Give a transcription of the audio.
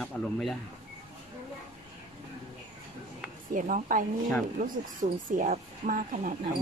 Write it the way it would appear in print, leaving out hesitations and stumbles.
อารมณ์ไม่ได้ เสียน้องไปนี่รู้สึกสูญเสียมากขนาดไหน